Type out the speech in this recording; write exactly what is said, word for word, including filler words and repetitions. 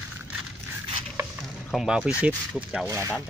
Không bao phí ship, cúc chậu là tám trăm.